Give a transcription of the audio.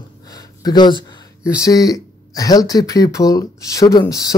Because you see, healthy people shouldn't suffer.